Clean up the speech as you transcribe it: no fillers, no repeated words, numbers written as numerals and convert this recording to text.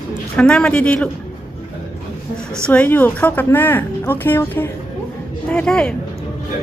หันหน้ามาดีๆลูก สวยอยู่เข้ากับหน้า โอเค โอเค ได้ได้